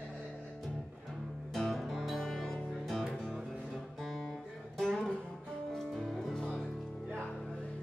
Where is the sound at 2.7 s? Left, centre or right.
Centre.